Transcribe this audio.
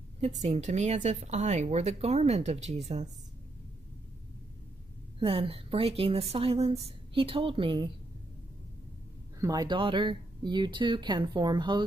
It seemed to me as if I were the garment of Jesus. Then, breaking the silence, he told me, "My daughter, you too can form hosts.